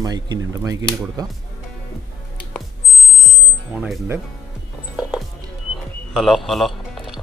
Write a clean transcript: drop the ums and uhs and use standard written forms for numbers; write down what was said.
മൈക്കിനുണ്ട്, മൈക്കിന് കൊടുക്കാം. ഓണായിട്ടുണ്ട്. Hello hello.